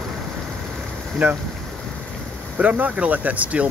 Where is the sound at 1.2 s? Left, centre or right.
Right.